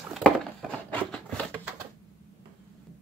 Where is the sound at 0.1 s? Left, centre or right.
Centre.